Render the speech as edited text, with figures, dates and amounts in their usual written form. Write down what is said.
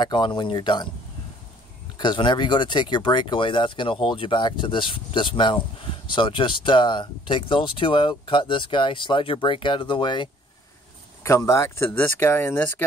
On when you're done, because whenever you go to take your brake away, that's going to hold you back to this mount. So just take those two out, cut this guy, slide your brake out of the way, come back to this guy and this guy.